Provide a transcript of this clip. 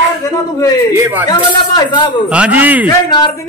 देना तुम्हें। ये बात। क्या बोला भाई साहब? हाँ जी। ये नारद।